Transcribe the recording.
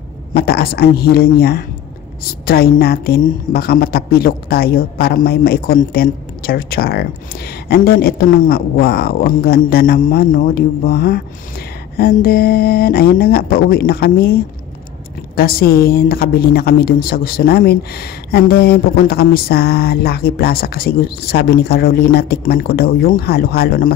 Mataas ang heel niya. Try natin, baka matapilok tayo para may mai-content, char char. And then ito na nga, wow, ang ganda naman, no, di ba? And then ayan na nga, pauwi na kami kasi nakabili na kami dun sa gusto namin. And then pupunta kami sa Lucky Plaza kasi sabi ni Carolina, tikman ko daw yung halo-halo na.